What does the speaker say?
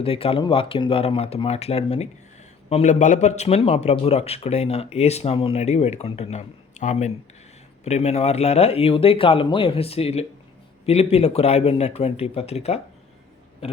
ఉదయకాలం వాక్యం ద్వారా మాతో మాట్లాడమని, మమ్మల్ని బలపరచమని మా ప్రభు రక్షకుడైన యేసు నామమున అడిగి వేడుకుంటున్నాం. ఆమెన్. ప్రియమైన వారలారా, ఈ ఉదయకాలము ఫిలిప్పీలకు రాయబడినటువంటి పత్రిక.